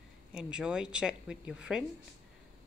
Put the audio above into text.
Enjoy, chat with your friend.